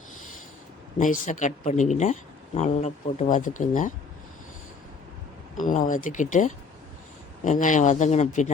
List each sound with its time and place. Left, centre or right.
0.9 s speech: left
5.5 s speech: left